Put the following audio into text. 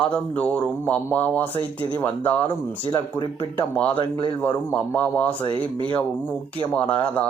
மாதந்தோறும் அமாவாசை திதி வந்தாலும் சில குறிப்பிட்ட மாதங்களில் வரும் அமாவாசை மிகவும் முக்கியமானதாக.